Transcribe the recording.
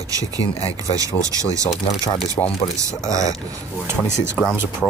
Chicken, egg, vegetables, chili sauce. Never tried this one, but it's 26 grams of protein.